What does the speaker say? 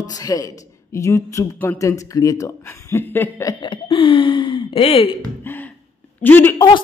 Head YouTube content creator. Hey, Judy.